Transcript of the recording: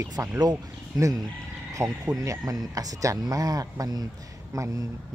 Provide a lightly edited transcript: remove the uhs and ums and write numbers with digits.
อีกฝั่งโลกหนึ่งของคุณเนี่ยมันอัศจรรย์มากมัน